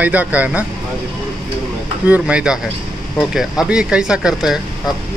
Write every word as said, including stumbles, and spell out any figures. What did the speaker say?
मैदा का है ना? हाँ जी, पूरा प्योर मैदा। प्योर मैदा है। ओके, अभी कैसा करते हैं आप?